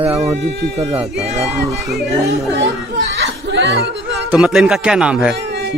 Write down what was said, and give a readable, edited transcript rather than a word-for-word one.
वहाँ ड्यूटी कर रहा था, रात में उसको गोली मारी। तो मतलब इनका क्या नाम है?